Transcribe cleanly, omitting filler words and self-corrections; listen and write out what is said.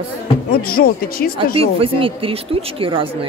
Вот желтый, чисто А ты желтый. Возьми три штучки разные.